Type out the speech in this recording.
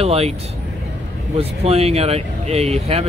Highlight was playing at a